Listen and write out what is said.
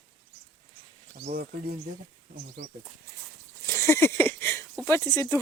બોર પડી ને. ઉપરથી સીધું.